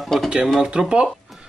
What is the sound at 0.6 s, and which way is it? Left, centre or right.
Speech, right.